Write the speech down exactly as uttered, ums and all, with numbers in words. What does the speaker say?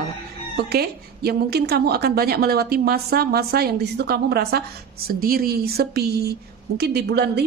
Oke? Yang mungkin kamu akan banyak melewati masa-masa yang di situ kamu merasa sendiri, sepi. Mungkin di bulan